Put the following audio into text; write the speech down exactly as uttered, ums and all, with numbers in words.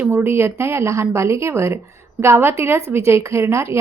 चिमुरडी यज्ञा या लहान बालिकेवर गावातीलच विजय खैरनार.